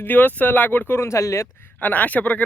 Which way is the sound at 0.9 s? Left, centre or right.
Left.